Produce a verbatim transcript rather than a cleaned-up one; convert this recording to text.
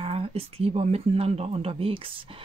Ist lieber miteinander unterwegs.